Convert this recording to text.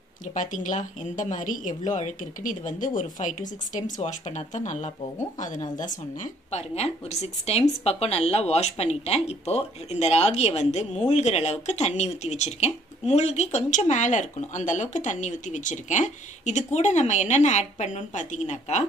இங்கே பார்த்தீங்களா எந்த மாதிரி எவ்வளோ அழுக்கு இருக்குன்னு. இது வந்து ஒரு 5 to 6 times wash பண்ணால் தான் நல்லா போகும். அதனால தான் சொன்னேன். பாருங்கள், ஒரு 6 டைம்ஸ் பக்கம் நல்லா வாஷ் பண்ணிட்டேன். இப்போது இந்த ராகியை வந்து மூழ்கிற அளவுக்கு தண்ணி ஊற்றி வச்சுருக்கேன். மூழ்கி கொஞ்சம் மேலே இருக்கணும், அந்த அளவுக்கு தண்ணி ஊற்றி வச்சுருக்கேன். இது கூட நம்ம என்னென்ன ஆட் பண்ணணும்னு பார்த்தீங்கன்னாக்கா,